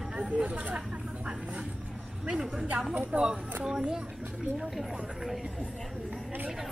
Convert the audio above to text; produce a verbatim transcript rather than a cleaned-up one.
ไม่หนูต้องย้ำเพราะกลัว ตัวเนี้ยรู้ว่าจะใส่ อันนี้